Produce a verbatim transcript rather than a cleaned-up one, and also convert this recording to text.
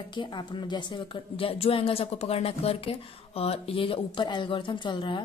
के आप जैसे जो एंगल्स आपको पकड़ना करके, और ये जो ऊपर एल्गोरिथम चल रहा है।